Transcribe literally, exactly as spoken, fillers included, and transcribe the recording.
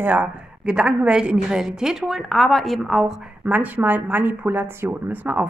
Der Gedankenwelt in die Realität holen, aber eben auch manchmal Manipulation. Müssen wir aufpassen.